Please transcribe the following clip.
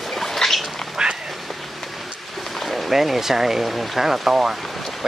Bé này size khá là to.